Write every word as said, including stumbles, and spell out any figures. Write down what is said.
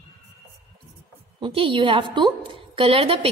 Okay, you have to color the picture.